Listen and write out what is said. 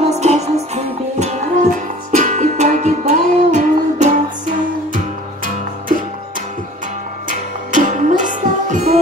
Возможность выбирать и, погибая, улыбаться. Мы с тобой.